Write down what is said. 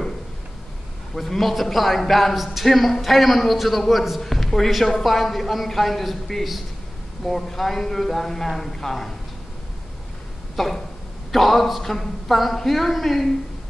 With multiplying bands, Tamon will to the woods, where he shall find the unkindest beast, more kinder than mankind. The gods confound, hear me.